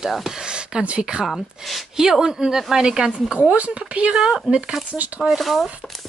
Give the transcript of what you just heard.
Ganz viel Kram. Hier unten sind meine ganzen großen Papiere mit Katzenstreu drauf.